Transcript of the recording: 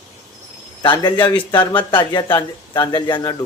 તાંદલજા વિસ્તારમાં તાજિયા તાંદલજાના.